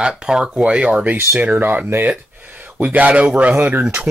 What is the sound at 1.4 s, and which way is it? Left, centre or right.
Speech, right.